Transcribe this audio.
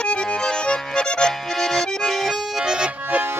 (no speech)